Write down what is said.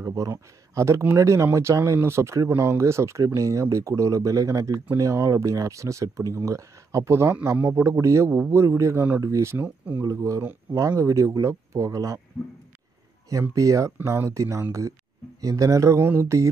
போகிறோம். அதற்கு முன்னாடி நம்ம சேனலை இன்னும் சப்ஸ்கிரைப் பண்ணாதவங்க சப்ஸ்கிரைப் பண்ணிக்கோங்க. அப்படியே கூட உள்ள பெல் ஐக்கனை கிளிக் பண்ணி ஆல் அப்படிங்கிற ஆப்ஷனை செட் பண்ணிக்கோங்க. அப்போ தான் நம்ம போடக்கூடிய ஒவ்வொரு வீடியோக்கான நோட்டிஃபிகேஷனும் உங்களுக்கு வரும். வாங்க வீடியோக்குள்ளே போகலாம். MPR 404 இந்த நெல் ரகம் 120.